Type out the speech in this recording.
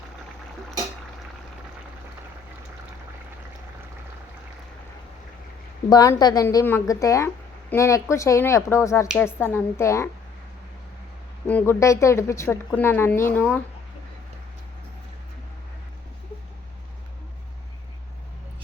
బాగుంటుందండి మగ్గితే. నేను ఎక్కువ చేయను, ఎప్పుడో ఒకసారి చేస్తాను అంతే. గుడ్డ అయితే ఇడిపించి పెట్టుకున్నాను అన్నీను.